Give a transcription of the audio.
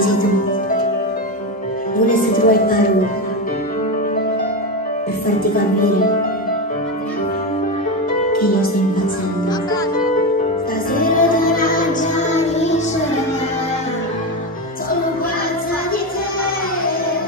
Sei tu. Volessi trovare parole per farti capire che io sto impazzendo. Stasera te la già sono pazza di te.